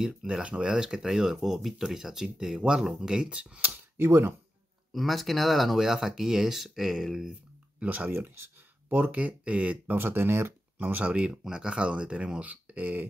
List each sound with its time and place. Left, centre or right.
0.0 s speech: centre
4.0 s speech: right
4.9 s speech: centre
7.8 s speech: right
8.1 s speech: right
8.8 s speech: right
9.2 s speech: right
9.9 s speech: right
10.8 s speech: right
11.1 s speech: right